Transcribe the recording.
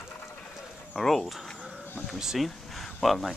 are old. That can be seen. Well,